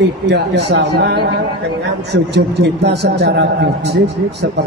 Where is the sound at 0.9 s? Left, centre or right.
Right.